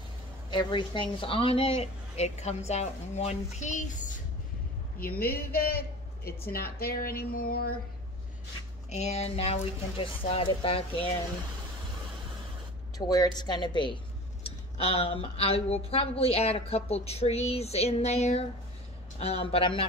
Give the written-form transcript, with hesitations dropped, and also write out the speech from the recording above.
Everything's on it. It comes out in one piece. You move it, it's not there anymore. And now we can just slide it back in to where it's going to be. I will probably add a couple trees in there, but I'm not